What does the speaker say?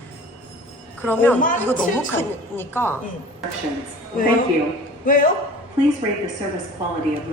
그러면 이거 너무 57,000. 크니까 응. 왜요? Thank you. 왜요? Please rate the service quality of